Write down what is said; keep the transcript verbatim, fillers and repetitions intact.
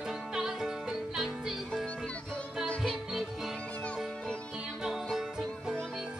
Struntar väl blankt i min dumma hemlighet. Det är någonting fånigt.